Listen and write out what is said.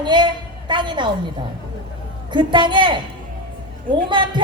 땅이 나옵니다. 그 땅에 5만 평.